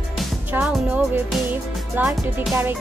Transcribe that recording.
Cha Eun-woo will give life to the character.